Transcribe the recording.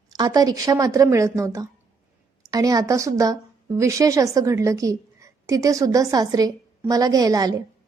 आता रिक्षा मात्र मिळत नव्हता. आणि आतासुद्धा विशेष असं घडलं की तिथेसुद्धा सासरे मला घ्यायला आले.